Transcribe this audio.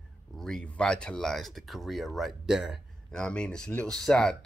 Revitalize the career right there. You know what I mean? It's a little sad.